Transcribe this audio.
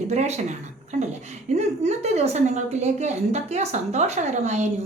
ലിബറേഷനാണ്. കണ്ടില്ലേ? ഇന്നത്തെ ദിവസം നിങ്ങൾക്കിലേക്ക് എന്തൊക്കെയോ സന്തോഷകരമായ.